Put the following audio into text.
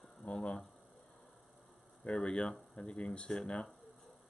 Hold on. There we go. I think you can see it now.